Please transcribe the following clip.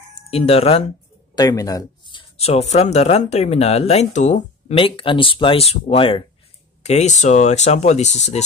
In the run terminal. So from the run terminal, line 2, make an splice wire. Okay, so example, this is the